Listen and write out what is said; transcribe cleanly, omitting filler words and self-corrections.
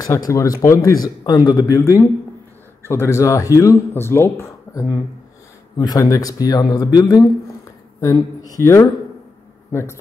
Exactly where it's pointed is under the building. So there is a hill, a slope, and we find XP under the building. And here, next